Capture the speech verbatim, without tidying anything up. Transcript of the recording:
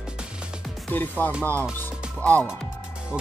thirty-five miles per hour.